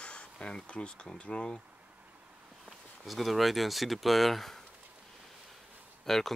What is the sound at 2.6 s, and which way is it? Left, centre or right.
Speech, centre.